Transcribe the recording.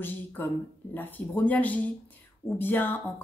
Comme la fibromyalgie ou bien